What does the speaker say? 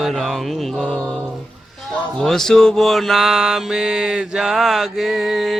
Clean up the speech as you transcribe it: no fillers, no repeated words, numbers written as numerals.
রঙ্গ, শুভ নামে জাগে।